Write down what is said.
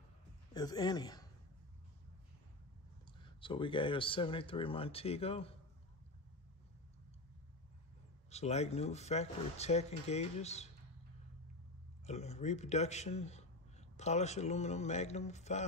If any. So we got here 73 Montego. It's like new factory tech engages. Reproduction, polished aluminum Magnum.